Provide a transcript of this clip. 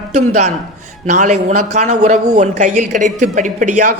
மட்டும்தான். நாளை உனக்கான உறவு உன் கையில் கிடைத்து படிப்படியாக.